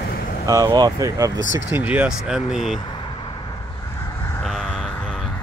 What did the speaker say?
Well, I think of the 16GS and the